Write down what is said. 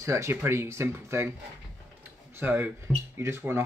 It's actually a pretty simple thing. So you just want to